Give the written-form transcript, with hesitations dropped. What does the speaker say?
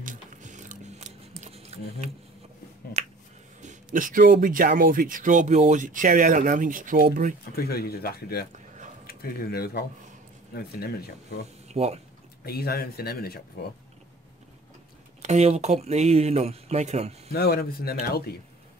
The strawberry jam, or if it's strawberry or is it cherry, I don't know. I think it's strawberry. I'm pretty sure these are exactly the. I'm pretty sure they're as well. I haven't seen them in the shop before. What? I haven't seen them in the shop before. Any other company using them, making them? No, I never seen them in Aldi.